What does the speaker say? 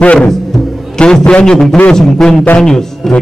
Torres, que este año cumplió 50 años de